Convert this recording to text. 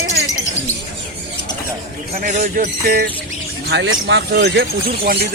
আচ্ছা, এখানে রয়েছে হচ্ছে ভায়োলেট মার্কস রয়েছে প্রচুর কোয়ান্টিটি।